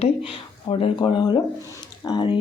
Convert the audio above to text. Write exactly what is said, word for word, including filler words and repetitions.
Order করা হলো। আর।